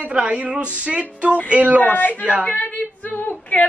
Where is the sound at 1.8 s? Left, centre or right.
Left.